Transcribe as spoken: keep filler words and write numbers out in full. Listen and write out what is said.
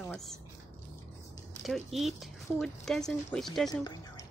To eat food doesn't, which doesn't.